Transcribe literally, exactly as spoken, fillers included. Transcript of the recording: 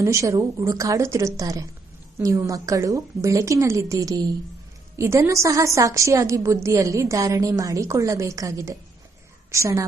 ಮನುಷ್ಯರು ಹುಡುಕಾಡುತ್ತಿರುತ್ತಾರೆ. ನೀವು ಮಕ್ಕಳು ಬೆಳಕಿನಲ್ಲಿದ್ದೀರಿ. ಇದನ್ನು ಸಹ ಸಾಕ್ಷಿಯಾಗಿ ಬುದ್ಧಿಯಲ್ಲಿ ಧಾರಣೆ ಮಾಡಿಕೊಳ್ಳಬೇಕಾಗಿದೆ. ಕ್ಷಣ.